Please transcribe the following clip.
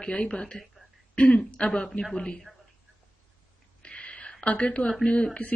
क्या ही बात है। अब आपने बोली, अगर तो आपने किसी।